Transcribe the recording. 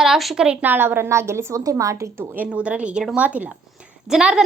ರಾಜಶೇಖರ್ ಹಿಟ್ನಾಳ್ ಅವರನ್ನ ಗೆಲ್ಲಿಸುವಂತೆ ಮಾಡಿತ್ತು ಎನ್ನುವುದರಲ್ಲಿ ಎರಡು ಮಾತಿಲ್ಲ. ಜನಾರ್ದನ್.